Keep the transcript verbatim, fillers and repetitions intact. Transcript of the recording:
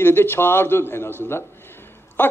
Yine de çağırdın en azından.